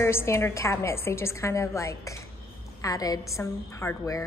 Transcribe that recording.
Standard cabinets, they just kind of like added some hardware.